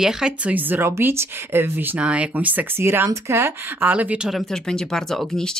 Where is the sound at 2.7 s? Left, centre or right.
Right.